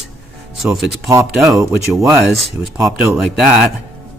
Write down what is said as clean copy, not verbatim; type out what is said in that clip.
So if it's popped out, which it was popped out like that.